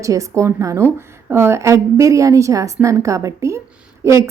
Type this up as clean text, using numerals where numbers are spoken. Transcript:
చేసుకుంటున్నాను. ఎగ్ బిర్యానీ చేస్తున్నాను కాబట్టి ఎగ్స్.